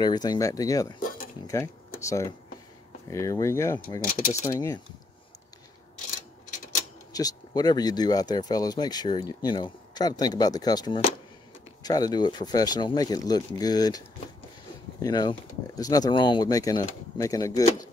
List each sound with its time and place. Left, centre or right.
0.0 s speech: centre
7.1 s speech: centre